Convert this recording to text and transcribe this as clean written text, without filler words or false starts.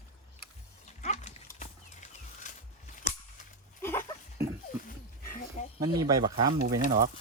มันมีใบบักขามหมูเป็นยังหรอก